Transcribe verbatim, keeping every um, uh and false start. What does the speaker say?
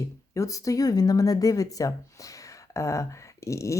І от стою, він на мене дивиться. Е, і,